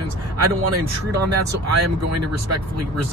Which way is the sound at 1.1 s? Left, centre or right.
Right.